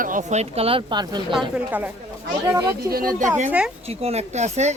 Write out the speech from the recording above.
Off white colour, purple colour. Purple colour. এটার আবার চিকনটা দেখেন আছে। চিকন একটা আছে।